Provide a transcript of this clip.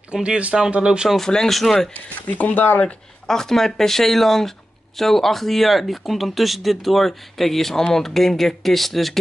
Komt hier te staan, want daar loopt zo'n verlengsnoer. Die komt dadelijk achter mijn PC langs. Zo achter hier, die komt dan tussen dit door. Kijk, hier is allemaal Game Gear kisten. Dus.